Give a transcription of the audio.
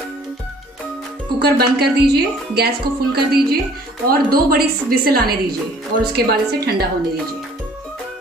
Cooker बंद कर दीजिए, गैस को फुल कर दीजिए और 2 बड़ी विसल आने दीजिए और उसके बाद इसे ठंडा होने दीजिए।